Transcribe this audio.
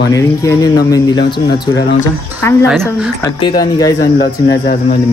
भनेर के भने न मेहेन्दी लाउँछौँ न चुरा लाउँछौँ। हामी लाउँछौँ। अनि त्यही त। अनि गाइज, अनि लक्ष्मीलाई चाहिँ आज मैले।